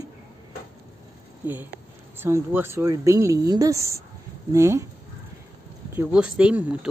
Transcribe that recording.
É, são duas flores bem lindas, né? Que eu gostei muito.